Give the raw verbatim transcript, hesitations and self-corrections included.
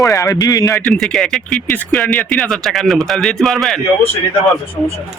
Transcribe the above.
পরে আমি বিভিন্ন আইটেম থেকে এক এক পিস করে নিয়ে তিন হাজার টাকা নেবো, তাহলে দিতে পারবেন? জি, অবশ্যই নিতে পারবে, সমস্যা নেই।